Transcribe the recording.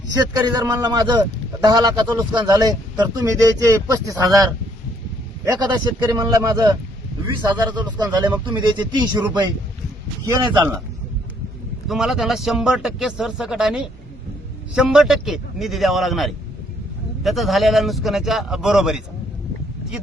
शेतकरी जर म्हणला माझं 10 लाखाचं नुकसान झालंय तर तुम्ही द्यायचे 35,000. एखादा शेतकरी म्हणला माझं 20,000चं नुकसान झालंय, मग तुम्ही द्यायचे 300 रुपये. हे नाही चालणार. तुम्हाला त्यांना 100% सरसकट आणि 100% निधी द्यावा लागणार आहे त्याचा झालेल्या नुकसानाच्या बरोबरीचा. ती.